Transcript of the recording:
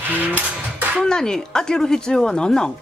そんなに開ける必要は何なん？